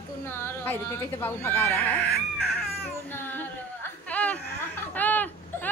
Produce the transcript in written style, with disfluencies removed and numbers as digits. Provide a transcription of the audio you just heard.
हाय देखिए कैसे बाबू भगा रहा है।